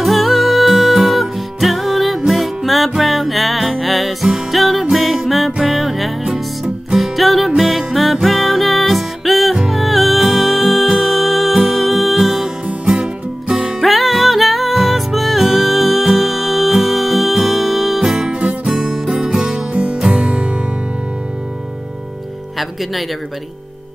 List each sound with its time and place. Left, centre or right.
0.0 s music: centre
12.8 s music: centre
13.6 s music: centre
18.4 s music: right
18.8 s music: centre